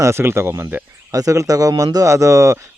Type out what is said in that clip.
ಹಸುಗಳು ತೊಗೊಂಬಂದೆ. ಹಸುಗಳು ತೊಗೊಂಬಂದು ಅದು.